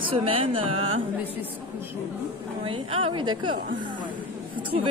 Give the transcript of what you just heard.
Semaine. Mais c'est ce que je lis. Oui. Ah oui, d'accord. Ouais. Vous trouvez